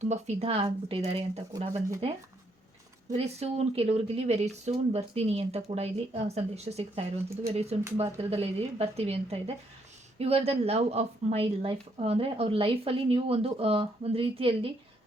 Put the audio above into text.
ತುಂಬ ಫಿದಾ ಆಗಿಬಿಟ್ಟಿದ್ದಾರೆ ಅಂತ ಕೂಡ ಬಂದಿದೆ. ವೆರಿ ಸೂನ್, ಕೆಲವ್ರಿಗೆ ಇಲ್ಲಿ ವೆರಿ ಸೂನ್ ಬರ್ತೀನಿ ಅಂತ ಕೂಡ ಇಲ್ಲಿ ಸಂದೇಶ ಸಿಗ್ತಾ ಇರುವಂಥದ್ದು. ವೆರಿ ಸೂನ್, ತುಂಬ ಹತ್ರದಲ್ಲೇ ಇದ್ದೀವಿ, ಬರ್ತೀವಿ ಅಂತ ಇದೆ. You are the love of my life. ಅಂದರೆ ಅವ್ರ ಲೈಫಲ್ಲಿ ನೀವು ಒಂದು ರೀತಿಯಲ್ಲಿ.